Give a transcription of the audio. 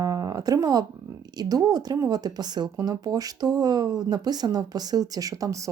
Іду отримувати посилку на пошту. Написано в посилці, що там.